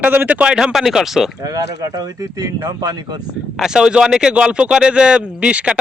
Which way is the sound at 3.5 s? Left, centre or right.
Centre.